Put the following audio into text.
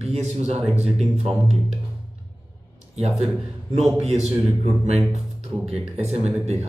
PSUs are exiting from GATE, या फिर no PSU recruitment through GATE, ऐसे मैंने देखा।